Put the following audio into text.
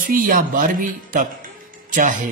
या 12वीं तक चाहे।